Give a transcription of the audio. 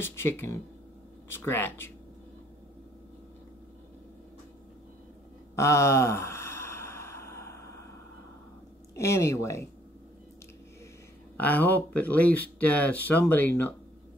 Chicken scratch. Anyway, I hope at least somebody